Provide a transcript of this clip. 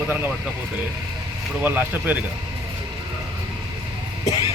దొంగతనంగా పట్టకపోతే ఇప్పుడు వాళ్ళు నష్టపోయారు కదా.